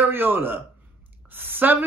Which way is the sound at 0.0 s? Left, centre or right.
Right.